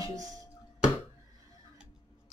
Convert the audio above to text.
Just.